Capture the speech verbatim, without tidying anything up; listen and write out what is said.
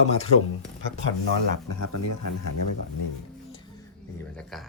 มาถล่มพักผ่อนนอนหลับนะครับ ตอนนี้ก็ทานอาหารกันไปก่อนนี่ นี่บรรยากาศ